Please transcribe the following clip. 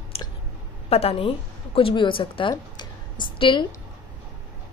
पता नहीं, कुछ भी हो सकता है। स्टिल।